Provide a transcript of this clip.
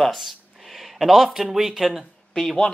Us. And often we can be wanting